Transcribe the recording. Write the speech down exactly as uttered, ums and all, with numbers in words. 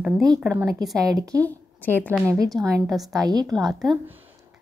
ఉంటుంది. ఇక్కడ మనకి సైడ్కి చేతులు అనేవి జాయింట్ వస్తాయి క్లాత్.